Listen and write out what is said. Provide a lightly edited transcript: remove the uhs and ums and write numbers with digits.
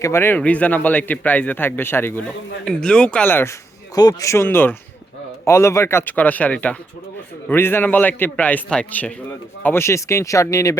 একেবারে রিজনেবল একটি প্রাইসে থাকবে শাড়িগুলো। ব্লু কালার, খুব সুন্দর, অল ওভার কাজ করা শাড়িটা, রিজনেবল একটি প্রাইস থাকছে। অবশ্যই স্ক্রিনশট নিয়ে নেবেন।